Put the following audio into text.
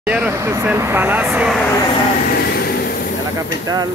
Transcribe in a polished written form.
Este es el Palacio de Bellas Artes de la capital.